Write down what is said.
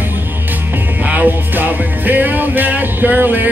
I won't stop until that girl.